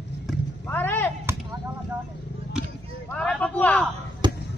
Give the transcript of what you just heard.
मारे। मारे बबुआ।